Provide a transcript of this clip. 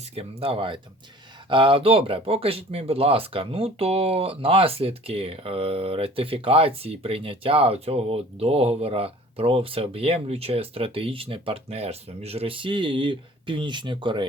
Давайте. Добре, покажіть мені, будь ласка, ну то наслідки ратифікації, прийняття цього договора про всеоб'ємлюче стратегічне партнерство між Росією і Північною Кореєю.